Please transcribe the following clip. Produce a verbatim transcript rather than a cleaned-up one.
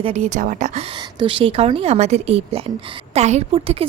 দাঁড়িয়ে যাওয়াটা। তো সেই কারণেই আমাদের এই প্ল্যান। তাহেরপুর থেকে।